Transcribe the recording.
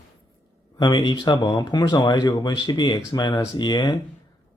그 다음에 24번 포물선 y제곱은 12x-2의.